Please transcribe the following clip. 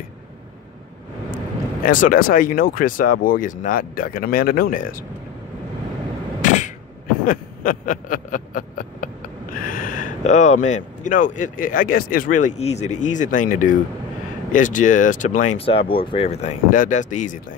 And so that's how you know Cris Cyborg is not ducking Amanda Nunes. Oh, man. You know, I guess it's really easy. The easy thing to do is just to blame Cyborg for everything. That's the easy thing.